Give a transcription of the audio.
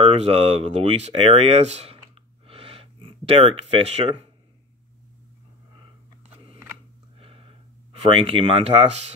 Of Luis Arias, Derek Fisher, Frankie Montas.